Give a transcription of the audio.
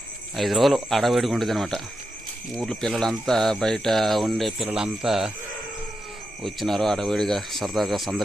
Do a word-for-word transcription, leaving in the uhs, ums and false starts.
ఐదు రోజులు అడవిడిగా ఉండేది అనమాట. ఊర్లో పిల్లలంతా, బయట ఉండే పిల్లలంతా వచ్చినారు. అడవిడిగా సరదాగా సందడి.